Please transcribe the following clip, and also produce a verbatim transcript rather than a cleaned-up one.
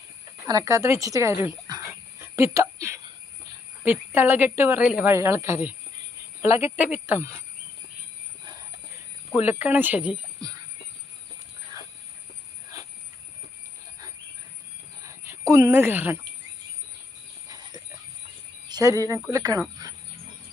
അനക്കാതെ വെച്ചിട്ട് കാര്യമില്ല. പിത്തം പിത്തളകെട്ട് പറയില്ലേ പഴയ ആൾക്കാർ, ഇളകെട്ട് പിത്തം. കുലുക്കണം ശരീരം. കുന്ന് കയറണം, ശരീരം കുലുക്കണം.